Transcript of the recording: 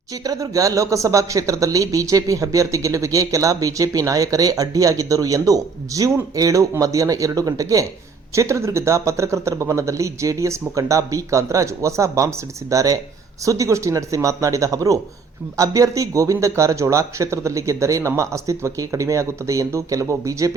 ಚಿತ್ರದುರ್ಗ ಲೋಕಸಭಾ ಕ್ಷೇತ್ರದಲ್ಲಿ ಬಿಜೆಪಿ ಅಭ್ಯರ್ಥಿ ಗೆಲುವಿಗೆ ಕೆಲ ಬಿಜೆಪಿ ನಾಯಕರೇ ಅಡ್ಡಿಯಾಗಿದ್ದರು ಎಂದು ಜೂನ್ 7 ಮಧ್ಯಾಹ್ನ 2 ಗಂಟೆಗೆ ಚಿತ್ರದುರ್ಗದ ಪತ್ರಕರ್ತರ ಭವನದಲ್ಲಿ ಜೆಡಿಎಸ್ ಮುಖಂಡ ಬಿ ಕಾಂತರಾಜ್ ಹೊಸ ಬಾಂಬ್ ಸಿಡಿಸಿದ್ದಾರೆ. ಸುದ್ದಿಗೋಷ್ಠಿ ನಡೆಸಿ ಮಾತನಾಡಿದ ಅವರು, ಅಭ್ಯರ್ಥಿ ಗೋವಿಂದ ಕಾರಜೋಳ ಕ್ಷೇತ್ರದಲ್ಲಿ ಗೆದ್ದರೆ ನಮ್ಮ ಅಸ್ತಿತ್ವಕ್ಕೆ ಕಡಿಮೆಯಾಗುತ್ತದೆ ಎಂದು ಕೆಲವು ಬಿಜೆಪಿ.